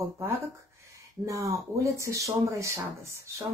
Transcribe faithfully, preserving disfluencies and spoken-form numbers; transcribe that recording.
Парк на улице Шомрей Шабес.